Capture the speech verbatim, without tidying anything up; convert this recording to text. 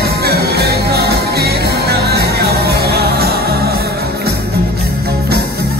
Een week weer naar jou.